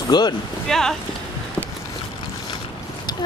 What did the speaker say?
Good. Yeah.